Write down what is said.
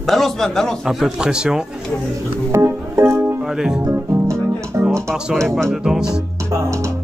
Balance, man, balance. Un peu de pression. Allez, on repart sur les pas de danse.